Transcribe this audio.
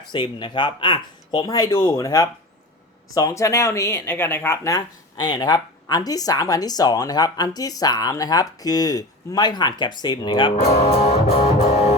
Sim นะครับอ่ะผมให้ดูนะครับ2 channel นี้นะครับนะนะครับ อันที่3กับอันที่2นะครับ อันที่3นะครับคือไม่ผ่าน cab sim นะครับ